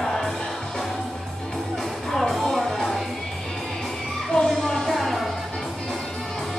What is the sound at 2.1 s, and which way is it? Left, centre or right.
Music, centre.